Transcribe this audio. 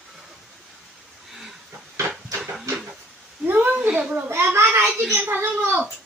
Lungwang de bro. Ba nai chi ken tha zong ro.